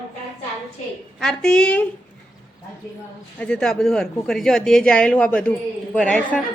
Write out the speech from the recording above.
આરતી, હજુ તો આ બધું હરખું કરી જો, દેજ આવેલું, આ બધું ભરાય છે.